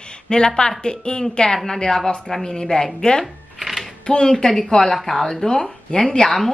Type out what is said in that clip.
Nella parte interna della vostra mini bag, punta di colla a caldo, e andiamo.